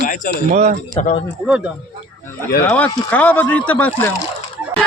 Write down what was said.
मग सकाळपासून कुठं होता? गावात? गावापासून इथं बसल्या.